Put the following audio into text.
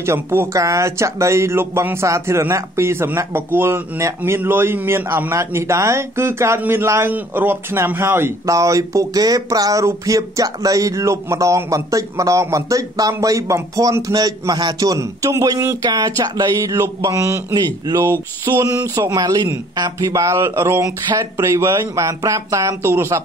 ចំពោះការចាក់ដីលុបបឹងសាធារណៈពីសំណាក់បុគ្គលអ្នកមានលុយមានអំណាចនេះដែរ គឺកើតមានឡើងរាប់ឆ្នាំហើយ ដោយពួកគេប្រើរូបភាពចាក់ដីលុបម្ដងបន្តិចម្ដងបន្តិច ដើម្បីបំភាន់ភ្នែកមហាជន។ ជុំវិញការចាក់ដីលុបបឹងនេះ លោកសួនសុម៉ាលីន អភិបាលរងខេត្តព្រៃវែង បានប្រាប់តាមទូរស័ព្ទ។